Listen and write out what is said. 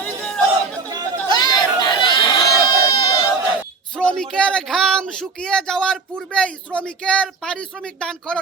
শ্রমিকের ঘাম শুকিয়ে যাওয়ার পূর্বেই শ্রমিকের পারিশ্রমিক দান করো।